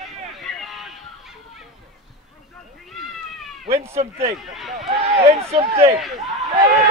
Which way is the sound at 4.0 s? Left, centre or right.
Right.